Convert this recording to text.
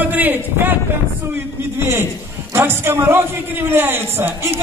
Смотреть, как танцует медведь, как скоморохи кривляются и